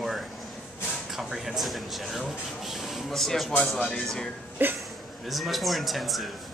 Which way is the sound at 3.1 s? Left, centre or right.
Centre.